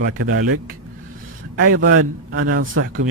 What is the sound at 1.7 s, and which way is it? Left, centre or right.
A man's voice, right.